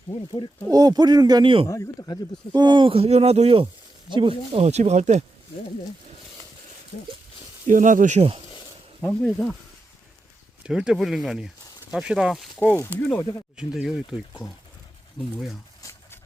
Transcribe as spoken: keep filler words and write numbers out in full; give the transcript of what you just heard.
이거는 버릴까? 어, 버리는 게 아니요. 아, 이것도 가지고 있었어. 어, 그, 여 놔둬요. 집에, 어, 집에 갈 때. 예, 예. 여 놔두셔. 방구에다. 절대 버리는 거 아니에요. 갑시다. 고! 이건 어디가? 근데 여기 또 있고. 이건 뭐야?